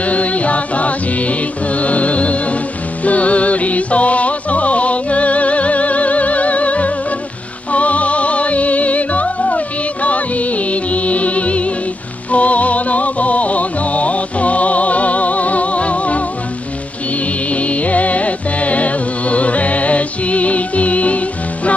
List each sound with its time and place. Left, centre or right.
0.0 s music: left
17.5 s music: left